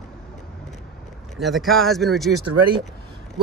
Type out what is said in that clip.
Now the car has been reduced already.